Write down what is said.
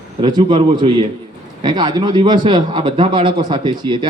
રજૂ કરવો જોઈએ, કારણ કે આજનો દિવસ આ બધા બાળકો સાથે છીએ.